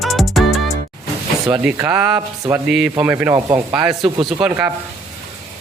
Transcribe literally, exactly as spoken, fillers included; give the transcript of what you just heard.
สวัสดีครับ สวัสดีพ่อแม่พี่น้องปองปายสุขุสุขคนครับ